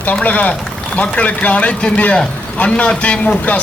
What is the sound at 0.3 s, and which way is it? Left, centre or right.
A man's voice, left.